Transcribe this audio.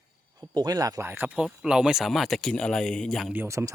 ผมปลูกให้หลากหลายครับเพราะเราไม่สามารถจะกินอะไรอย่างเดียวซ้ำ